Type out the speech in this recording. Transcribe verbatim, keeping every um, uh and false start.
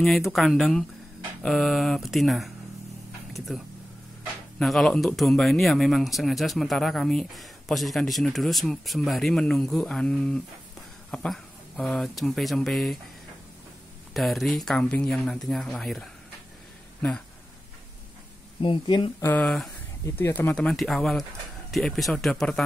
Itu kandang e, betina gitu. Nah, kalau untuk domba ini ya memang sengaja sementara kami posisikan di sini dulu sembari menunggu an apa e, cempe-cempe dari kambing yang nantinya lahir. Nah, mungkin eh, itu ya teman-teman di awal di episode pertama.